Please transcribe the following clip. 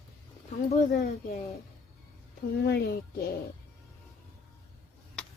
방부들에게 동물 읽기.